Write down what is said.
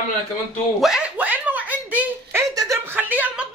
أنا كمان تو. وإيه المواعين دي؟ إيه ده مخليه المطبخ.